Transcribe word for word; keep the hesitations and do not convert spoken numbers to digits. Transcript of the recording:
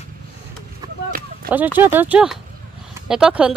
Ôi chưa chưa chưa chưa. Để có khẩn.